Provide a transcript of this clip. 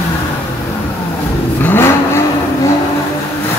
(no speech)